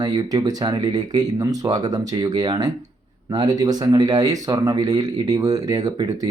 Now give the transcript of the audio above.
YouTube ചാനലിലേക്ക് ഇന്നും സ്വാഗതം ചെയ്യുകയാണ്. 4 ദിവസങ്ങളിലായി സ്വർണ്ണവിലയിൽ ഇടിവ് രേഖപ്പെടുത്തി.